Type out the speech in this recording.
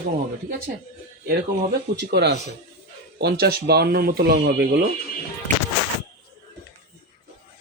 এরকম হবে, ঠিক আছে? এরকম হবে, কুচি করা আছে। 50-52-র মতো লং হবে এগুলো।